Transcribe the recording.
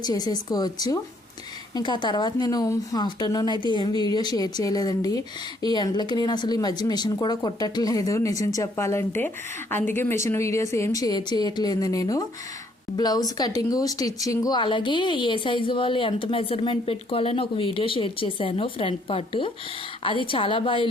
చేసేసుకోవచ్చు. ఇంకా ఆ తర్వాత నేను ఆఫ్టర్నూన్ అయితే ఏం వీడియో షేర్ చేయలేదండి. ఈ ఎండలకి నేను అసలు ఈ మధ్య మిషన్ కూడా కుట్టట్లేదు నిజం చెప్పాలంటే. అందుకే మిషన్ వీడియోస్ ఏం షేర్ చేయట్లేదు నేను. Blouse cutting, stitching, అలాగే ఏ సైజు వాళ్ళు ఎంత మెజర్మెంట్ పెట్టుకోవాలని ఒక వీడియో షేర్ చేశాను ఫ్రంట్ పార్ట్. అది చాలా బాగా.